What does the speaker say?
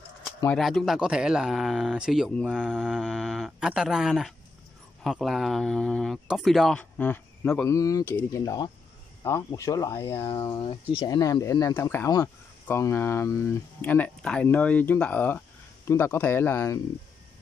Ngoài ra chúng ta có thể là sử dụng Atara nè, hoặc là Confidor, nó vẫn trị được nhện đỏ. Đó, một số loại chia sẻ anh em để anh em tham khảo ha. Còn anh tại nơi chúng ta ở, chúng ta có thể là.